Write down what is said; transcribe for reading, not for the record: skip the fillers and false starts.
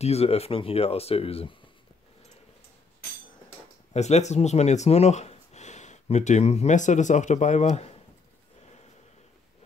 Diese Öffnung hier aus der Öse. Als letztes muss man jetzt nur noch mit dem Messer, das auch dabei war,